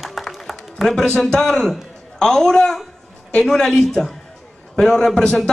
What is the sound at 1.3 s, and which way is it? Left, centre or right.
A man's voice, centre.